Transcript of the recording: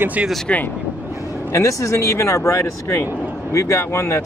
Can see the screen. And this isn't even our brightest screen. We've got one that's